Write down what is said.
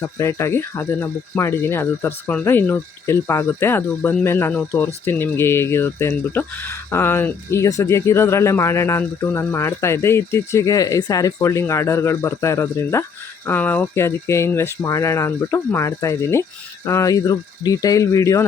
ಸಪ್ರೇಟಾಗಿ ಅದನ್ನು ಬುಕ್ ಮಾಡಿದ್ದೀನಿ. ಅದು ತರಿಸ್ಕೊಂಡ್ರೆ ಇನ್ನೂ ಎಲ್ಪ್ ಆಗುತ್ತೆ. ಅದು ಬಂದಮೇಲೆ ನಾನು ತೋರಿಸ್ತೀನಿ ನಿಮಗೆ ಹೇಗಿರುತ್ತೆ ಅಂದ್ಬಿಟ್ಟು. ಈಗ ಸದ್ಯಕ್ಕೆ ಇರೋದ್ರಲ್ಲೇ ಮಾಡೋಣ ಅಂದ್ಬಿಟ್ಟು ನಾನು ಮಾಡ್ತಾಯಿದ್ದೆ. ಇತ್ತೀಚೆಗೆ ಈ ಸ್ಯಾರಿ ಫೋಲ್ಡಿಂಗ್ ಆರ್ಡರ್ಗಳು ಬರ್ತಾ ಇರೋದ್ರಿಂದ ಓಕೆ, ಅದಕ್ಕೆ ಇನ್ವೆಸ್ಟ್ ಮಾಡೋಣ ಅಂದ್ಬಿಟ್ಟು ಮಾಡ್ತಾಯಿದ್ದೀನಿ. ಇದ್ರ ಡೀಟೈಲ್ ವೀಡಿಯೋ.